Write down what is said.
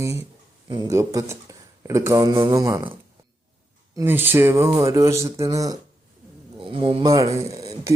നിങ്ങൾക്ക് എടുക്കാവുന്നതുമാണ്. നിക്ഷേപം ഒരു വർഷത്തിന് മുമ്പാണ്.